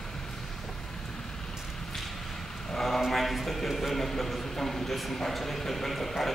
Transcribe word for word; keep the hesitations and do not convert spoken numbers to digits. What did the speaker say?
Uh, mai există cheltuieli neprevăzute în buget, sunt acele cheltuieli pe care